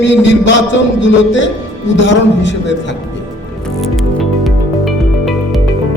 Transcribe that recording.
নির্বাচনগুলোতে উদাহরণ হিসেবে থাকবে।